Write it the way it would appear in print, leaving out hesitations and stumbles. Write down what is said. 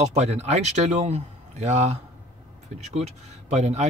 Auch bei den Einstellungen, ja, finde ich gut. Bei den